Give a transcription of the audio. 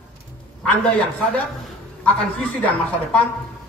Anda yang sadar akan visi dan masa depan.